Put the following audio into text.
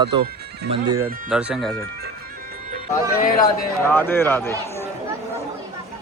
जातो मंदिरात दर्शन घ्यायसाठी. राधे राधे. राधे राधे.